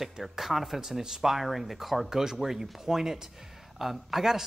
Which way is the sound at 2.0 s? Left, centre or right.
Centre.